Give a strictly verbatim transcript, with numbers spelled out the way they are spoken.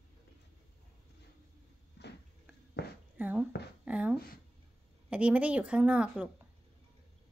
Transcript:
เอาเอา อดีไม่ได้อยู่ข้างนอกลูก